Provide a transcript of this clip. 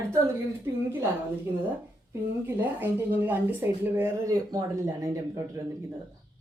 അടുത്ത് വന്നിരിക്കുന്നത് പിങ്കിലാണ് വന്നിരിക്കുന്നത്. പിങ്കിൽ അതിന്റെ ഇങ്ങനെ രണ്ട് സൈഡിൽ വേറൊരു മോഡലിലാണ് അതിന്റെ എംബ്രോയ്ഡറി വന്നിരിക്കുന്നത്.